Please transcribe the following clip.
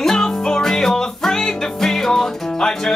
Not for real, afraid to feel. I just.